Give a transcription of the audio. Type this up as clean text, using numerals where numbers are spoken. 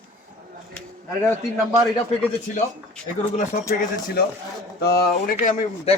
আর এটা 3 নাম্বার, এটা প্যাকেজে ছিল, এই গরুগুলো সব প্যাকেজে ছিল। তো উনাকে আমি।